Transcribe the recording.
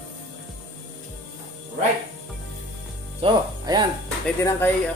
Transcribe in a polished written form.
Alright. So, ayan. Ready na kay.